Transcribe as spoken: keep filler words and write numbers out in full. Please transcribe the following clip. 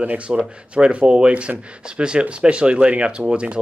The next sort of three to four weeks, and especially leading up towards.